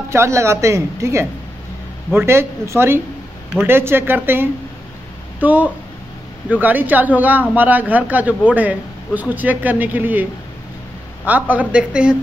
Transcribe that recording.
Charge लगाते हैं, ठीक है, वोल्टेज चेक करते हैं, तो जो गाड़ी चार्ज होगा हमारा घर का जो बोर्ड है उसको चेक करने के लिए आप अगर देखते हैं।